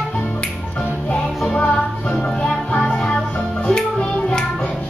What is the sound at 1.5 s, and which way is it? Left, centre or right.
Music, left.